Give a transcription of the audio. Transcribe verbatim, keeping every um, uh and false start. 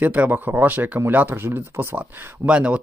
Треба хороший акумулятор желізофосфат. У мене от.